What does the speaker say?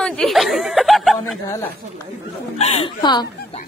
ହଁ।